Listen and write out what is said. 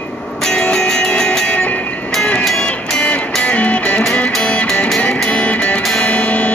(no speech)